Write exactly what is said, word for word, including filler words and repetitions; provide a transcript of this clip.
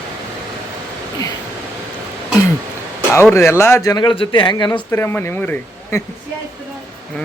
ಅವ್ರ ಎಲ್ಲಾ ಜನಗಳ ಜೊತೆ ಹೆಂಗ ಅನಸ್ತೀರಿ ಅಮ್ಮ ನಿಮಗ್ರಿ? ಖುಷಿ ಆಯ್ತು.